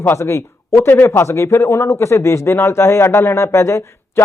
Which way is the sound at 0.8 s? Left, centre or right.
Left.